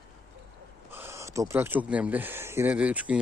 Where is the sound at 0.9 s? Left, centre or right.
Centre.